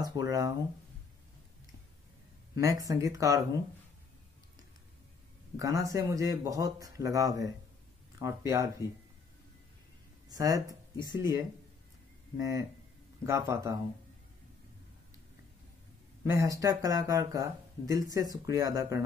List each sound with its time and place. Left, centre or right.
0.0 s speech: centre
2.6 s speech: centre
5.6 s speech: centre
10.3 s speech: centre
16.3 s speech: centre